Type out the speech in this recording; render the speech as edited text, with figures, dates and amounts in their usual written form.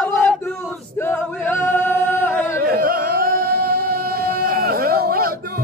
ودوستاوي.